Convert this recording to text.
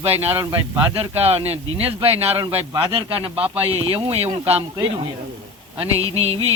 ભાઈ નારણભાઈ ભાદરકા અને દિનેશભાઈ નારણભાઈ ભાદરકાના બાપાએ એવું એવું કામ કર્યું છે અને એની એવી.